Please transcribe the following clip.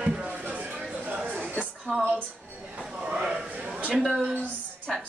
Is called Jimbo's Tattoo.